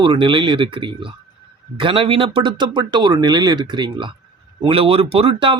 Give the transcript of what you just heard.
ஒரு நிலையில் இருக்கிறீங்களா? கனவீனப்படுத்தப்பட்ட ஒரு நிலையில் இருக்கிறீங்களா? உங்களை ஒரு பொருட்டாவே.